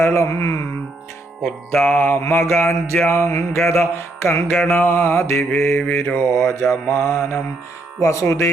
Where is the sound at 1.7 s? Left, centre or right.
Left.